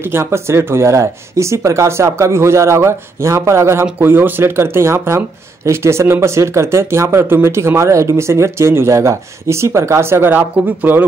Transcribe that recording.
यहाँ पर सिलेक्ट हो जा रहा है। इसी प्रकार से आपका भी हो जा रहा होगा। यहाँ पर अगर हम कोई और सिलेक्ट करते हैं, यहाँ पर हम registration number select करते हैं तो यहाँ पर ऑटोमेटिक हमारा admission year change हो जाएगा। इसी प्रकार से अगर आपको भी प्रॉब्लम।